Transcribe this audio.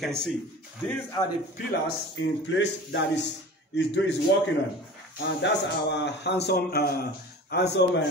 Can see these are the pillars in place that is working on, and that's our handsome.